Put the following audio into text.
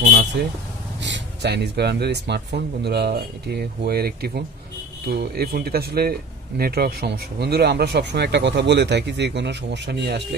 Phone আছে, Chinese ব্র্যান্ডের smartphone. বন্ধুরা, এটি হুয়াওয়ের একটি ফোন। তো এই ফোনটিতে আসলে নেটওয়ার্ক সমস্যা। বন্ধুরা, আমরা সবসময় একটা কথা বলে থাকি যে কোনো সমস্যা নিয়ে আসলে